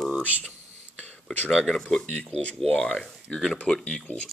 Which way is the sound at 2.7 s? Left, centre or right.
Centre.